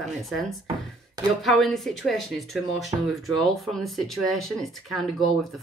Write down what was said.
That makes sense. Your power in the situation is to emotional withdrawal from the situation. It's to kind of go with the